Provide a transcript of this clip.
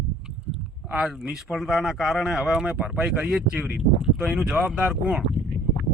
આ નિષ્ફળતાના કારણે હવે અમે ભરપાઈ કરીએ જ કેવી રીતે? તો એનું જવાબદાર કોણ?